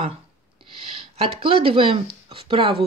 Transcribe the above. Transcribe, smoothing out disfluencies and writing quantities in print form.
Откладываем в правую.